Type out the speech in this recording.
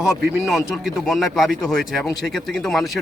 বিভিন্ন অঞ্চল কিন্তু বন্যায় প্লাবিত হয়েছে এবং সেই ক্ষেত্রে কিন্তু মানুষের।